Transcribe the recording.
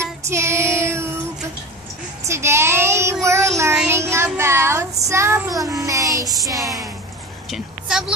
YouTube. Today we're learning about sublimation.